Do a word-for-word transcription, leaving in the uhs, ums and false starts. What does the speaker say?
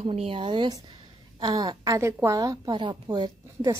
Unidades uh, adecuadas para poder desarrollar.